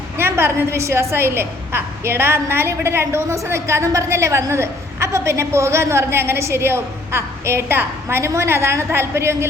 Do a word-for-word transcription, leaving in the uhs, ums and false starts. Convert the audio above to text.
ഞാൻ പറഞ്ഞത് വിശ്വാസമായില്ലേ? ആ എടാ, എന്നാലും ഇവിടെ രണ്ടു മൂന്ന് ദിവസം നിൽക്കാന്നും പറഞ്ഞല്ലേ വന്നത്. അപ്പൊ പിന്നെ പോകുക എന്ന് പറഞ്ഞാൽ അങ്ങനെ ശരിയാവും? ആ ഏട്ടാ, മനുമോൻ അതാണ് താല്പര്യമെങ്കിൽ.